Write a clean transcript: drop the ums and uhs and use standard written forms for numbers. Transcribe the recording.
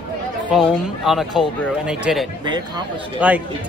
Foam on a cold brew, and they did it. They accomplished it. Like,